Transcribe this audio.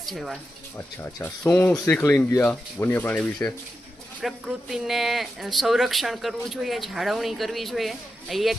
જેવા. અચ્છા, શું શીખ લઈને ગયા વન્ય પ્રાણી વિશે? પ્રકૃતિને સંરક્ષણ કરવું જોઈએ, જાળવણી કરવી જોઈએ. એ એક.